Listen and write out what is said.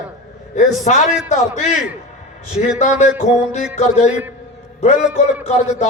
ایہہ ساری دھرتی شہیداں دے خون دی قرضئی، بالکل قرضدار۔